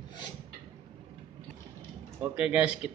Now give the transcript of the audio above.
Oke guys, kita.